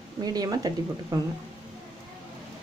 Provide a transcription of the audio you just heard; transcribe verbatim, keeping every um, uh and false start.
மீடியமாக தட்டி போட்டுக்கோங்க.